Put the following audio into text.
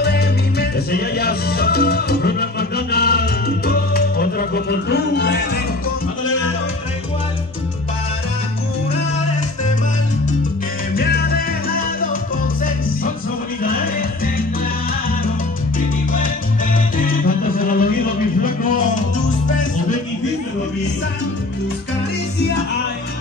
Ese Yayas, Ronald McDonald, otra como tú. Ándale. Otra igual para curar este mal que me ha dejado con Salsa bonita, ¿eh? Cántasela al oído, mi flaco. O ven y dímelo a mí. Tus caricias. Ay.